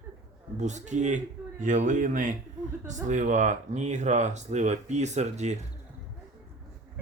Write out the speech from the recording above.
Бузки, ялини, слива нігра, слива пісарді.